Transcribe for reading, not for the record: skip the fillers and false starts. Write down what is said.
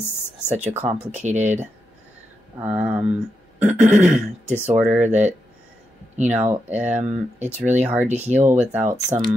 Such a complicated disorder that, you know, it's really hard to heal without some